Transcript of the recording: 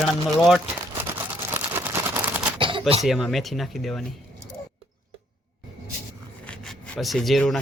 ચણાનો લોટ, પછી એમાં મેથી નાખી દેવાની, પછી જીરું.